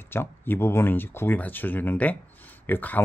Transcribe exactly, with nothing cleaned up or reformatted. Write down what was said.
됐죠? 이 부분은 이제 굽이 받쳐주는데 여기 가운데.